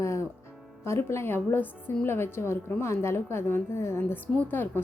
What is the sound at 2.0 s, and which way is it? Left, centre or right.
A woman's voice, left.